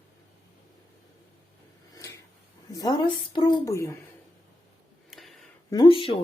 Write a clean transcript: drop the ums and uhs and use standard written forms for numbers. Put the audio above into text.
Зараз спробую. Ну що